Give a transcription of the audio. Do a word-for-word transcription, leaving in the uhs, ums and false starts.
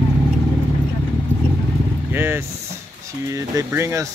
Yes, she, they bring us.